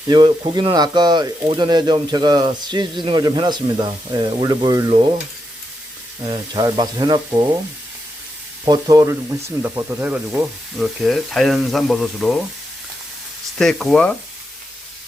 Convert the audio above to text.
이 고기는 아까 오전에 좀 제가 시즈닝을 좀 해놨습니다. 예, 올리브오일로 잘 맛을 해놨고 버터를 좀 했습니다. 버터를 해가지고 이렇게 자연산 버섯으로 스테이크와.